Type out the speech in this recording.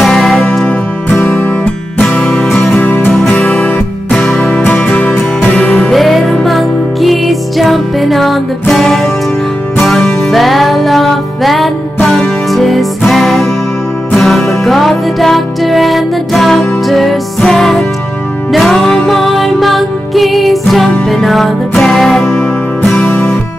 bed. Three little monkeys jumping on the bed. One fell off and bumped his head. Mama called the doctor and the doctor said, no more monkeys jumping on the bed.